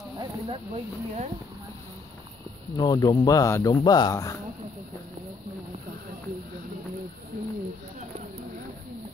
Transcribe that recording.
No, domba, domba.